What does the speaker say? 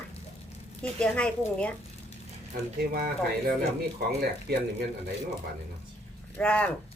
ที่จะให้พรุ่งเนี้ย อันที่ว่าให้แล้วแล้วมีของแลกเปลี่ยนนี่แม่นอันใดเนาะบัดนี้เนาะ ร่าง